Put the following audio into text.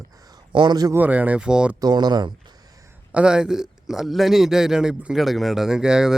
Ownership പറയുകയാണെങ്കിൽ fourth ഓണറാണ്. അതായത് നല്ല നീറ്റായിട്ടാണ് ഇപ്പോഴും കിടക്കുന്നത് കേട്ടോ. നിങ്ങൾക്ക്.